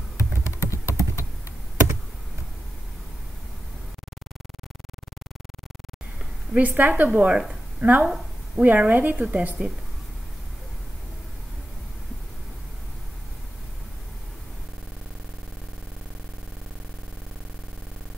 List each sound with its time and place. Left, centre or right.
0.6 s computer keyboard: left
6.5 s speech: right